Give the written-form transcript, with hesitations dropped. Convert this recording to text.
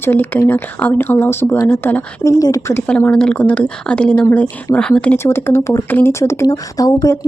ചൊല്ലിക്കഴിഞ്ഞാൽ അവന് അള്ളാഹു സുബ്ഹാനഹു വ തആല വലിയൊരു പ്രതിഫലമാണ് നൽകുന്നത്. അതിൽ നമ്മൾ റഹ്മത്തിനെ ചോദിക്കുന്നു, പൊറുക്കലിനെ ചോദിക്കുന്നു, തൗബ.